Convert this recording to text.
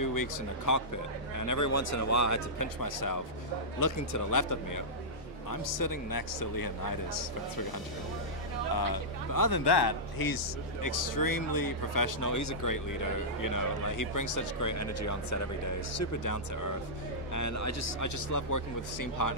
Weeks in the cockpit, and every once in a while I had to pinch myself, looking to the left of me. I'm sitting next to Leonidas from 300. But other than that, he's extremely professional. He's a great leader, you know, like he brings such great energy on set every day, super down to earth. And I just love working with scene partners.